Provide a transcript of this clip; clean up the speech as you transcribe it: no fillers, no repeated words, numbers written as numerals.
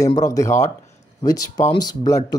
Chamber of the heart which pumps blood to